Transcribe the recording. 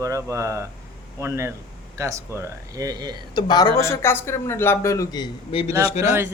করা বা অন্যের কাজ করা। তো 12 বছর কাজ করে আপনার লাভটা হলো কি এই বিদেশ করে?